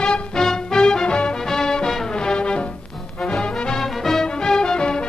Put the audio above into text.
(no speech)